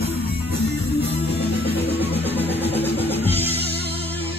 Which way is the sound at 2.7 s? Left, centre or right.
Centre.